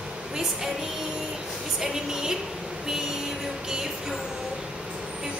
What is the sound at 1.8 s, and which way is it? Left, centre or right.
Speech, centre.